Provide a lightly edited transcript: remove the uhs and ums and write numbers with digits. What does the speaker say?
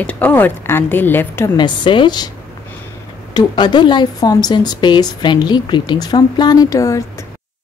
Earth, and they left a message to other life forms in space, friendly greetings from planet Earth.